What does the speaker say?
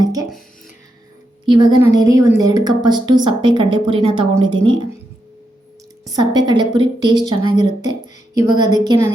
ಇವಾಗ ನಾನಿಲ್ಲಿ ಒಂದು 2 ಕಪ್ಪಷ್ಟು ಸಪ್ಪೆ ಕಡಲೆಪುರಿನ ತೊಗೊಂಡಿದ್ದೀನಿ. ಸಪ್ಪೆ ಕಡಲೆಪುರಿ ಟೇಸ್ಟ್ ಚೆನ್ನಾಗಿರುತ್ತೆ. ಇವಾಗ ಅದಕ್ಕೆ ನಾನು.